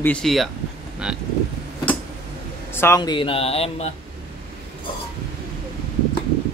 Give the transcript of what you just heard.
BC ạ. Đấy. Xong thì là em.